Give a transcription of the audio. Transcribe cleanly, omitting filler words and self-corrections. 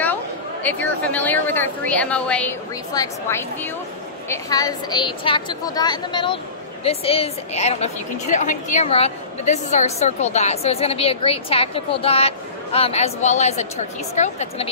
If you're familiar with our 3 MOA Reflex WideView, it has a tactical dot in the middle. This is, I don't know if you can get it on camera, but this is our circle dot. So it's gonna be a great tactical dot, as well as a turkey scope. That's gonna be